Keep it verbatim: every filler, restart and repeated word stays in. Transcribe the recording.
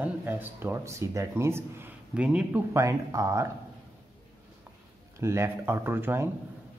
S dot C. That means we need to find R left outer join.